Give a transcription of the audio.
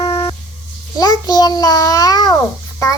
เลิกเรียนแล้ว ตอน